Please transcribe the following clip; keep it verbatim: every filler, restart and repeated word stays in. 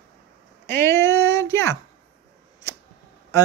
And yeah.